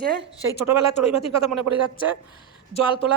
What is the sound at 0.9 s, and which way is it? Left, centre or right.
Speech, centre.